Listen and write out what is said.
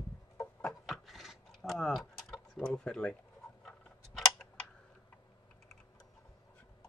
Ah, it's well fiddly.